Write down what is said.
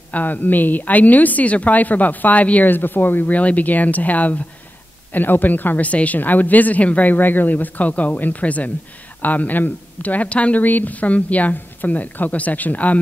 Me. I knew Cesar probably for about 5 years before we really began to have an open conversation. I would visit him very regularly with Coco in prison. Do I have time to read from the Coco section?